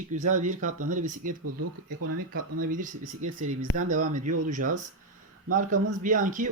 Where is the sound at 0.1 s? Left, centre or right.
Right.